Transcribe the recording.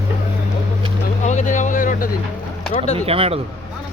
আমাকে দিন, আমাকে রডটা দিন, রডটা দিন। ক্যামেরাটা ধরুন।